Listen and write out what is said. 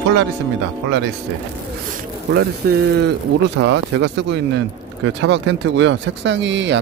폴라리스입니다. 폴라리스 오르사, 제가 쓰고 있는 그 차박 텐트고요. 색상이